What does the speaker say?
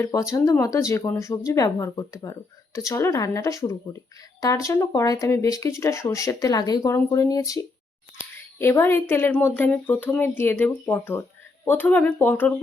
পছন্দ মতো যে কোনো সবজি ব্যবহার করতে পারো। তো চলো রান্নাটা শুরু করি। তার জন্য কড়াইতে আমি বেশ কিছুটা সর্ষের তেল আগেই গরম করে নিয়েছি। এবার এই তেলের মধ্যে আমি প্রথমে দিয়ে দেব পটল। প্রথমে আমি পটল।